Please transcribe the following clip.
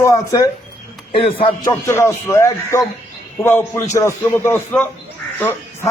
আছে, এই যে স্যার চকচকা অস্ত্র, একদম হুবাহু পুলিশের অস্ত্রের মতো অস্ত্র। তো।